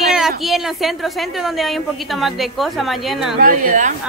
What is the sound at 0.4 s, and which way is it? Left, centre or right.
A woman's voice, centre.